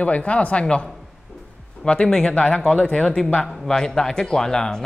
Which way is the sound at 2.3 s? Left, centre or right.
Left.